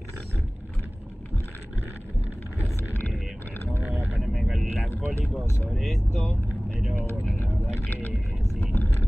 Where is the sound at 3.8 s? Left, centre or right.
Right.